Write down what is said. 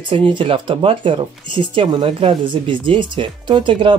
Ценитель автобатлеров и системы награды за бездействие, то эта игра